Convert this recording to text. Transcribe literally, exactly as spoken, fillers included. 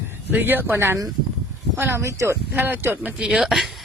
หรือเยอะกว่านั้น เพราะเราไม่จด ถ้าเราจดมันจะเยอะ